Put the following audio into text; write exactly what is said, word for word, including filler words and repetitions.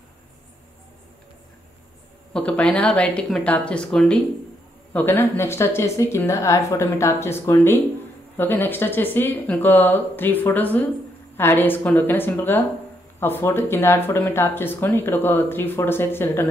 Okay, పైన right tick మీరు top చేసుకోండి. ఓకేనా, నెక్స్ట్ వచ్చేసి కింద యాడ్ ఫోటో మీరు టాప్ చేసుకోండి. ఓకే, నెక్స్ట్ వచ్చేసి ఇంకో three photos add చేసుకోండి. ఓకేనా, సింపుల్గా ఆ ఫోటో కింద యాడ్ ఫోటో మీరు టాప్ చేసుకొని ఇక్కడ ఒక త్రీ ఫొటోస్ అయితే సెలెక్ట్.